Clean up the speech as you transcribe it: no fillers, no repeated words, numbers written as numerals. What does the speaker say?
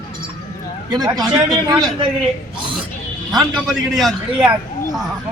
எனக்கு அடுத்த தருகிறேன். நான் கம்பதி கிடையாது. கிடையாது.